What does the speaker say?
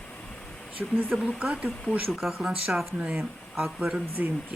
Щоб не заблукати в пошуках ландшафтної аквародзинки,